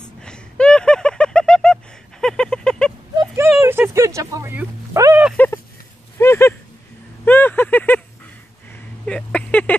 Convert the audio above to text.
Let's go! She's gonna jump over you.